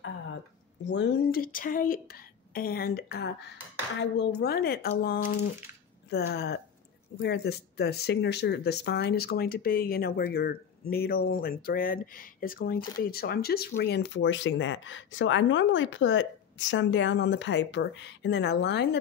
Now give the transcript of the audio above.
wound tape, and I will run it along where the signature, the spine is going to be, you know, where your needle and thread is going to be. So I'm just reinforcing that. So I normally put some down on the paper, and then I line the